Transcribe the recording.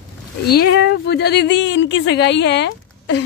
ये है पूजा दीदी, इनकी सगाई है।